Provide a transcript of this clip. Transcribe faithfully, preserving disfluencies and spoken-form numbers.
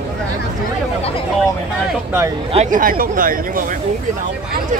To mày hai cốc đầy, anh hai cốc đầy nhưng mà mày uống bia nào.